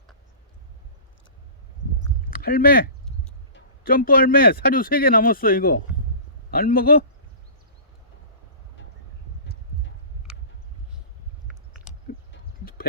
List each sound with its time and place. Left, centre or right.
2.4 s speech: left